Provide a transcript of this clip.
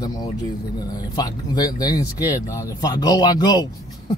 Them OGs, and they ain't scared, dog. If I go, I go.